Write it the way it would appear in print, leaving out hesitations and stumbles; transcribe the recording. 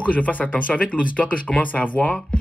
Que je fasse attention avec l'auditoire que je commence à avoir.